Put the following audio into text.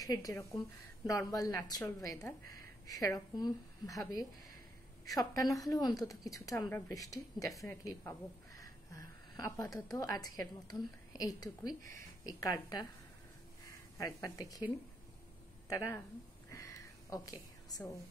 যেরকম normal natural weather, সেরকমভাবে সবটা না হলেও অন্তত কিছুটা আমরা বৃষ্টি ডেফিনেটলি পাবো। আপাতত আজকের মতন এইটুকুই। এই কার্ডটা আরেকবার দেখে নিই তারা। Okay, so.